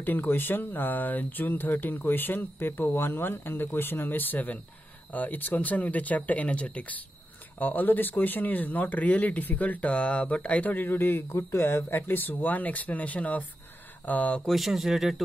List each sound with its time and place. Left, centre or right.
0.0 s speech: left
14.5 s speech: centre